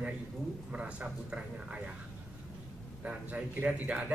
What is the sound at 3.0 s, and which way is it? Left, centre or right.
A man's voice, centre.